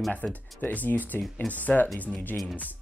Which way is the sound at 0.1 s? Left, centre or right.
Left.